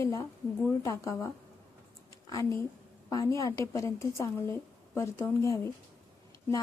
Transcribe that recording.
गूळ टाकावा आणि पाणी आटेपर्यंत चांगले परतवून घ्यावे.